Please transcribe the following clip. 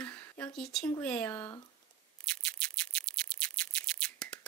여기 이 친구예요.